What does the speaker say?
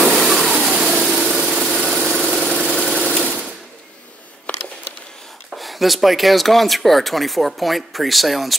This bike has gone through our 24-point pre-sale